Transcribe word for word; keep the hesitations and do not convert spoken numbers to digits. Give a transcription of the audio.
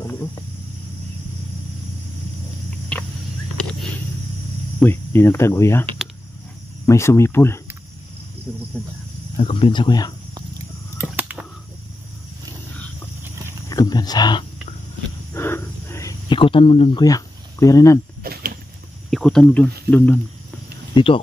Uy, may nagtago ya. May sumipol. Ay, kumpiyansa kuya. Ay, kumpiyansa. Ikutan mo dun kuya. Kuya Renan. Ikutan mo dun, dun, dun. Dito ako.